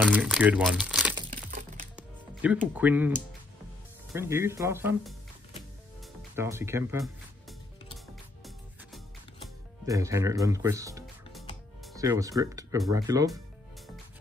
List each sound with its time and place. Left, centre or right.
0.0 s speech: centre
1.3 s typing: right
2.0 s music: centre
2.7 s speech: centre
6.3 s speech: centre
9.8 s speech: centre